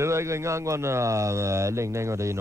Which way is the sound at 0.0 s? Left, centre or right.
Right.